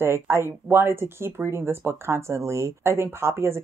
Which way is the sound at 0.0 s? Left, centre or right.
Right.